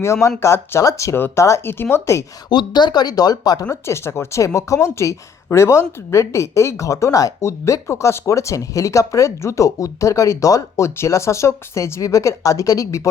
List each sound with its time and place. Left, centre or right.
0.0 s speech: left
2.5 s speech: left
3.7 s speech: left